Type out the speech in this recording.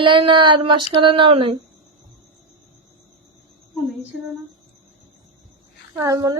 Eyeliner আর mascara নাও নাই? মনেই ছিল না। আর মনে।